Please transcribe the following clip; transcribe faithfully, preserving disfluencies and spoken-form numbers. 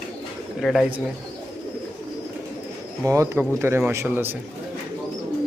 Red eyes में बहुत कबूतर है माशाल्लाह से।